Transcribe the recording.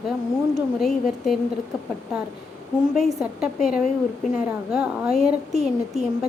மூன்று முறை இவர் தேர்ந்தெடுக்கப்பட்டார். மும்பை சட்டப்பேரவை உறுப்பினராக 1880.